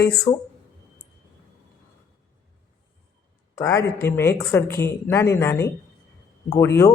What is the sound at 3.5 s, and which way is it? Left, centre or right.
Speech, centre.